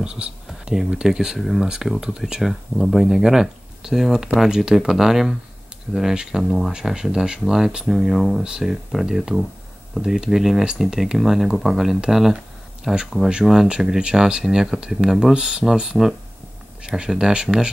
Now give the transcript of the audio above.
Jeigu tiek įsiurbimas kiltų, tai čia labai negerai. Tai vat pradžiai tai padarėm, kad reiškia nuo 60 laipsnių jau jisai pradėtų padaryt vėlyvesnį degimą negu pagal lentelę. Aišku, važiuojant čia greičiausiai niekad taip nebus, nors, nu, 60 ne.